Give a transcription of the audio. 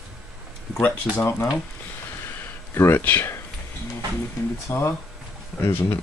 The Gretsch is out now. Gretsch. Lovely looking guitar. Isn't it?